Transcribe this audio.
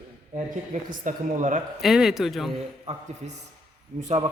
Erkek ve kız takımı olarak Evet hocam. Aktifiz. Müsabaka.